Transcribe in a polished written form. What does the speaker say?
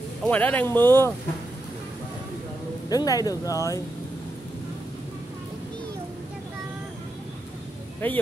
Ở ngoài đó đang mưa. Đứng đây được rồi. Cái.